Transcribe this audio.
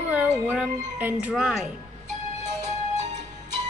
Warm and dry.